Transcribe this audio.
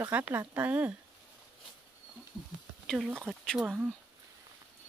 Cho cá plà tơ cho nó khó chuông.